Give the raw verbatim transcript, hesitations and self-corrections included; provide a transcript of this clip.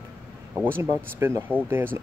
I wasn't about to spend the whole day as an